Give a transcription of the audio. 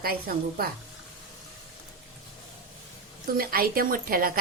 काय सांगू पा, तुम्ही आयत्या मठ्ठ्याला.